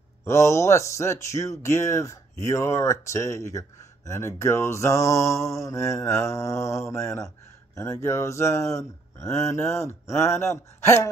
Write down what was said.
The less that you give, you're a taker. And it goes on and on and on. And it goes on and on and on.